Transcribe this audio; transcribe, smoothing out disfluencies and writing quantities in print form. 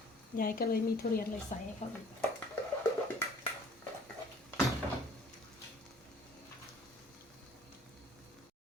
ยายก็เลยมีทุเรียนเลยใส่ให้เขาอีก